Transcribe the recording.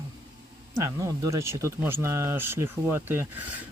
Ну, до речі, тут можна шліфувати.